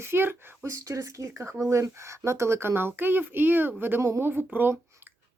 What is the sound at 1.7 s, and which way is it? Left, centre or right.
Speech, right.